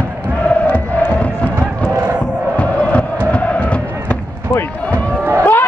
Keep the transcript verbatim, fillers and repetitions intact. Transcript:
来い。